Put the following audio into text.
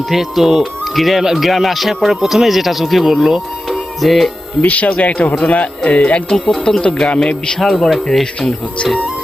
তো গ্রামে আসার পরে প্রথমে যেটা চোখে পড়লো যে বিস্ময়কর একটা ঘটনা, একদম প্রত্যন্ত গ্রামে বিশাল বড় একটা রেস্টুরেন্ট হচ্ছে।